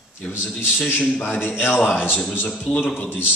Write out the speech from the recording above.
It was a decision by the Allies. It was a political decision.